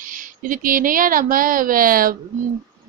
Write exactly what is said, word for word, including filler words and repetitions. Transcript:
இதுக்கு இணையாக நம்ம.